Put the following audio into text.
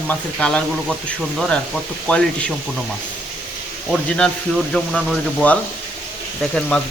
মাছের কালারগুলো কত সুন্দর আর কত কোয়ালিটি সম্পূর্ণ মাছ। অরিজিনাল পিওর যমুনা নদীর বোয়াল। দেখেন মাছ।